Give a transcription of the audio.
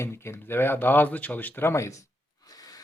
Kendi kendimize veya daha hızlı çalıştıramayız.